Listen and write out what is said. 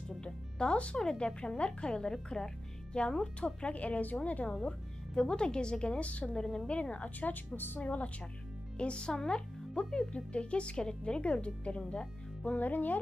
Daha sonra depremler kayaları kırar, yağmur toprak erozyonu neden olur ve bu da gezegenin sırlarının birinin açığa çıkmasına yol açar. İnsanlar bu büyüklükteki iskeletleri gördüklerinde bunların yer